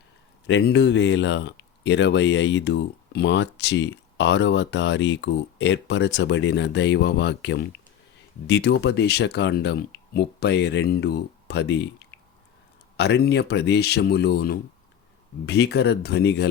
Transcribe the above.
2025 మార్చి 6వ తారీఖు ఏర్పరచబడిన దైవవాక్యం ద్వితీయోపదేశకాండం 32:10. అరణ్య ప్రదేశములోను భీకర ధ్వనిగల.